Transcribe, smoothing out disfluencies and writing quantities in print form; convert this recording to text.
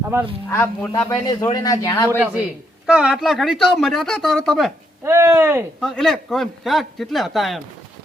અમાર આ મોટા ભાઈ ને છોડીને આ જેણા ભાઈ છે. તો આટલા ઘડી તો મર્યા હતા તારે તમે. એ હા, એટલે કોઈ ક્યાં કેટલે હતા એમ?